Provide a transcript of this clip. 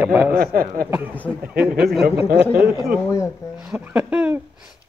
Capaz. Eres capaz. Voy acá.